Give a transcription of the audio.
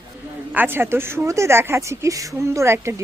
আচ্ছা, তো শুরুতে দেখাচ্ছি কি সুন্দর একটা।